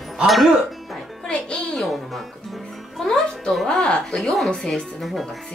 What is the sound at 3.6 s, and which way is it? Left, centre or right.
A woman's voice, centre.